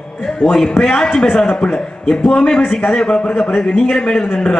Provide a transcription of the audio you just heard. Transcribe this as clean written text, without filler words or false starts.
ஓ, எப்பயாச்சும் பேசலாம், தப்பு இல்லை. எப்பவுமே பேசி கதையை குழப்பறதுக்கு அப்புறம் நீங்களே மேடையில் நின்று.